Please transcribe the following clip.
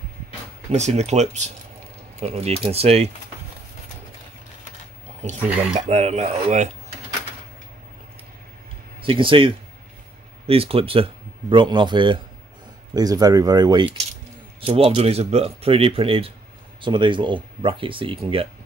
Missing the clips. Don't know whether you can see. Let's move them back there and out of the way. So you can see these clips are broken off here. These are very, very weak. So what I've done is I've 3D printed some of these little brackets that you can get.